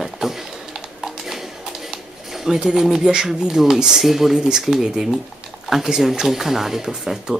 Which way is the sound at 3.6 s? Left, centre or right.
Centre.